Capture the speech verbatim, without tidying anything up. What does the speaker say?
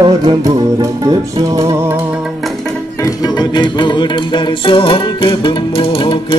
Buram buram song Ibu di buram dari song ke bemu ke.